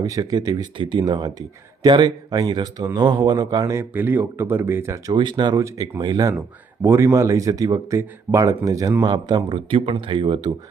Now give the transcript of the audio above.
આવી શકે તેવી સ્થિતિ ન હતી. ત્યારે અહીં રસ્તો ન હોવાના કારણે 1 ઓક્ટોબર 2024ના રોજ એક મહિલાનું બોરીમાં લઈ જતી વખતે બાળકને જન્મ આપતા મૃત્યુ પણ થયું હતું.